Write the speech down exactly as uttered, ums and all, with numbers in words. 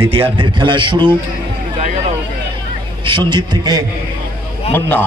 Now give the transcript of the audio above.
দ্বিতীয়ার্ধের খেলা শুরু। সঞ্জিত থেকে মুন্না।